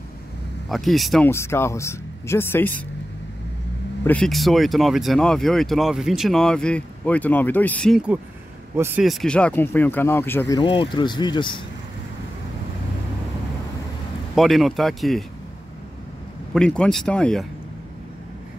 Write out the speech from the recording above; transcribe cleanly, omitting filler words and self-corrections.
Aqui estão os carros G6, prefixo 8919, 8929, 8925. Vocês que já acompanham o canal, que já viram outros vídeos, podem notar que por enquanto estão aí, ó.